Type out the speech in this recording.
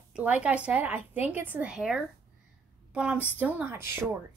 Like I said, I think it's the hair, but I'm still not sure.